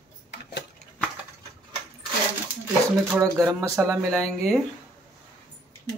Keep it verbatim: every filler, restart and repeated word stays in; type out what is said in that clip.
इसमें थोड़ा गरम मसाला मिलाएंगे।